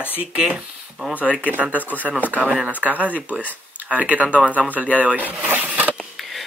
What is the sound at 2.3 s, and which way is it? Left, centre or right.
Speech, right.